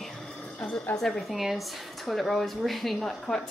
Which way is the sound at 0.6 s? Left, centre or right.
Left.